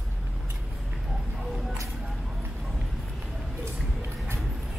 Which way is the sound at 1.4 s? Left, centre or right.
Centre.